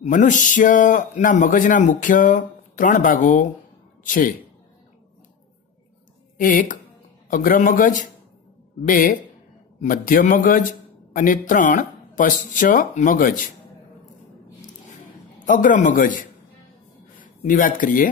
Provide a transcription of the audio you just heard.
મનુષ્યના મગજના મુખ્ય ત્રણ ભાગો છે. એક અગ્ર મગજ, બે મધ્ય મગજ અને ત્રણ પશ્ચ મગજ. અગ્ર મગજની વાત કરીએ.